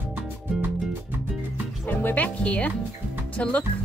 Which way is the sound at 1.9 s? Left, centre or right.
Left.